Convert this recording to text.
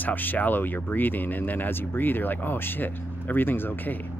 How shallow you're breathing. And then as you breathe, you're like, oh shit, everything's okay.